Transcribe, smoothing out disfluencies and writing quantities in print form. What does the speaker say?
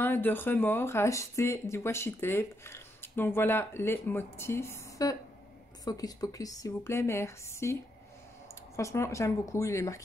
De remords à acheter du washi tape. Donc voilà les motifs. Focus pocus s'il vous plaît, merci. Franchement, j'aime beaucoup. Il est marqué.